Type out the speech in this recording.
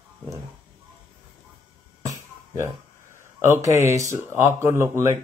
OK អរគុណលោកលេខ។